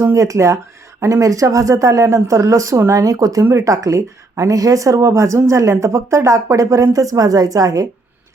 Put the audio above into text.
घेतल्या आणि मिरच्या भाजत आल्यानंतर लसूण आणि कोथिंबीर टाकली आणि हे सर्व भाजून झाल्यानंतर फक्त डाग पडेपर्यंतच भाजायचं आहे.